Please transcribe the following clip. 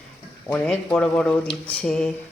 অনেক বড় বড় দিচ্ছে।